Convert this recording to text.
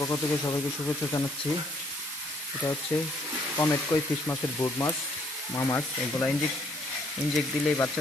পক্ষ থেকে সবাইকে শুভেচ্ছা জানাচ্ছি। এটা হচ্ছে কমেট কই ফিশ মাছের বোর্ড মাছ, মা মাছ। এগুলো ইনজেক্ট দিলেই বাচ্চা।